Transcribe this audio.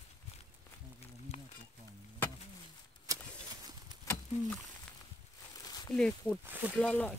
เลยขุด ขุดเลาะๆ